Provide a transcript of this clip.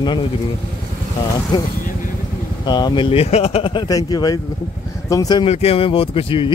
उन्होंने जरूर। हाँ हाँ, मिल लिया। Thank you भाई, तुमसे मिलके हमें बहुत खुशी हुई।